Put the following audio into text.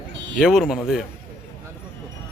ఏ ఊరు మనది?